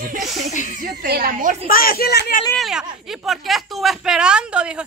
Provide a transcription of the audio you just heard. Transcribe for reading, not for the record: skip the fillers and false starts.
El amor sí. Va a decirle a Lilia, ¿y por qué estuve esperando? Dijo.